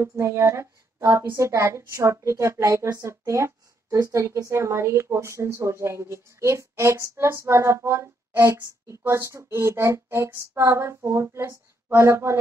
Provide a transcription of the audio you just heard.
Look नहीं आ रहा है तो आप इसे direct short trick apply कर सकते हैं। तो इस तरीके से हमारे ये क्वेश्चंस हो जाएंगे। If x plus 1 upon x equals to a, then x power 4 plus 1 upon